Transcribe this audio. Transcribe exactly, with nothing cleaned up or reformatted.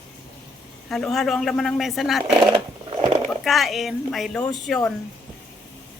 Halo-halo ang laman ng mesa natin. Pagkain, may lotion.